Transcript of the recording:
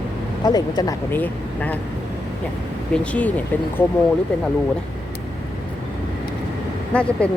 ถ้าเหล็กมันจะหนักกว่านี้นะฮะ เนี่ยเบียงชี่เนี่ยเป็นโคโมหรือเป็นอลูนะ น่าจะเป็น